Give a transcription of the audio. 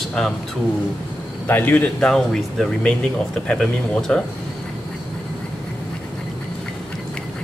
To dilute it down with the remaining of the peppermint water.